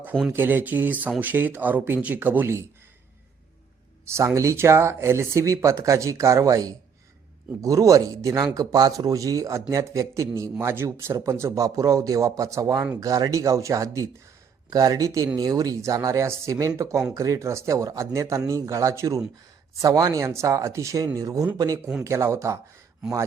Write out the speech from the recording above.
खून केल्याची संशयित आरोपींची कबुली. सांगलीच्या LCB पथकाची कारवाई. गुरुवारी दिनांक 5 रोजी अज्ञात व्यक्तींनी माजी उपसरपंच बापूराव देवाप्पा चव्हाण गारडी गावच्या हद्दीत गारडी ते नेवरी जाणाऱ्या सिमेंट कॉन्क्रीट रस्त्यावर अज्ञातांनी गळा चिरून चव्हाण यांचा अतिशय निर्घृणपणे खून केला होता.